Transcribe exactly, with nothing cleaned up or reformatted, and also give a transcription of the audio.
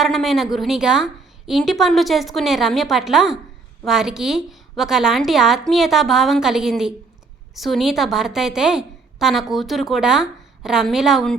సాధారణమైన గృహిణిగా ఇంటి పనులు చేసుకునే రమ్య పట్ల వారికి ఒకలాంటి ఆత్మీయతాభావం కలిగింది. సునీత భర్త అయితే తన కూతురు కూడా రమ్యలా.